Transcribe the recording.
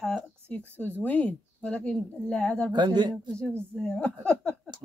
كسيكسو زوين، ولكن لا عاد كلشي في الزيرو.